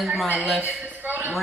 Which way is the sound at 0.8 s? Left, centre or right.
Right.